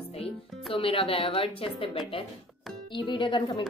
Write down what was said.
వస్తాయి. సో మీరు అవి అవాయిడ్ చేస్తే బెటర్. ఈ వీడియో కనుక మీకు